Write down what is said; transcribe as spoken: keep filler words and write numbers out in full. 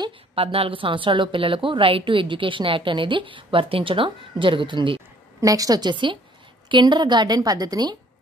పద్నాలుగు సంవత్సరాల పిల్లలకు right to education act అనేది వర్తించడం జరుగుతుంది. నెక్స్ట్ వచ్చేసి కిండర్ గార్డెన్ పద్ధతిని.